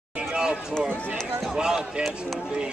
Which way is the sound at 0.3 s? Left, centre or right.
Right.